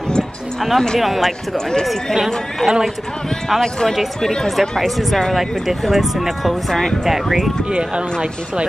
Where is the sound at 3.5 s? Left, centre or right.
Centre.